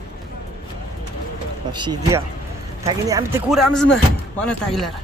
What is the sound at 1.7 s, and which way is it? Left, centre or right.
Speech, centre.